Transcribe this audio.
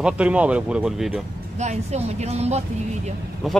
Ho fatto rimuovere pure quel video. Dai, insomma, girano un botto di video. L'ho fatto.